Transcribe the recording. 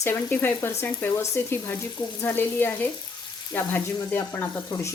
75% व्यवस्थित ही भाजी कुक झालेली आहे. या भाजीमध्ये आपण आता थोडीशी